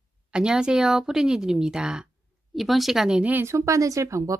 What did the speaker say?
안녕하세요. 포리니들입니다. 이번 시간에는 손바느질 방법.